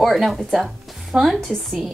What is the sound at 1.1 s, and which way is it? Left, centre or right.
Speech, centre.